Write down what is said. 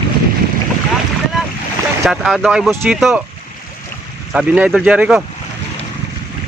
Shout out daw kay Boss Chito. Sabi ni Idol Jericho.